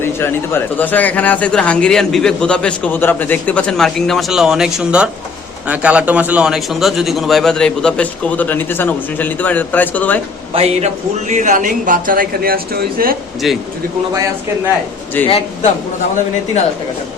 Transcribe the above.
ইনশাআল্লাহ নিতে পারে। তো দর্শক, এখানে আছে একদম হাঙ্গেরিয়ান বিবেক বুদাপেস্ট কবুতর, আপনি দেখতে পাচ্ছেন মার্কিংটা মাশাআল্লাহ অনেক সুন্দর, কালারটা মাশাআল্লাহ অনেক সুন্দর। যদি কোনো ভাই বাদরে এই বুদাপেস্ট কবুতরটা নিতে চান অবশ্যই ইনশাআল্লাহ নিতে পারেন। এটার প্রাইস কত ভাই? ভাই এটা ফুললি রানিং, বাচ্চারা এখানে আসতে হয়েছে। জি। যদি কোনো ভাই আজকে নেয়, একদম কোনো দামাদামি নেই, 3000 টাকা।